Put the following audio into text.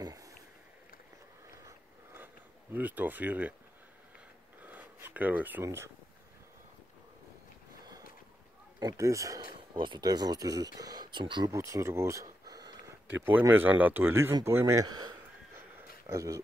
Das ist da viere. Das gehört alles zu uns. Und das, weiß der Teufel, was das ist, zum Schuhputzen oder was. Die Bäume sind lauter Olivenbäume. Also ist